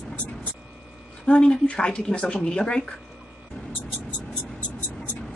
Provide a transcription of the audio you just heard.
Well, I mean, have you tried taking a social media break?